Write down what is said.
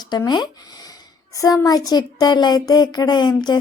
కష్టమే. సో మా చిట్టలు అయితే ఇక్కడ ఏం